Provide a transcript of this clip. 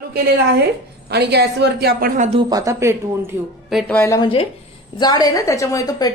चालू केलेला आहे आणि गॅसवरती आपण हा धूप आता पेटवून ठेवू. पेटवायला म्हणजे जाड आहे ना, त्याच्यामुळे तो.